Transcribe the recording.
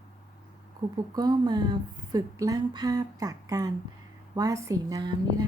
ครูปุ๊กก็มาฝึกร่างภาพจากการ วาดสีน้ำนี่นะ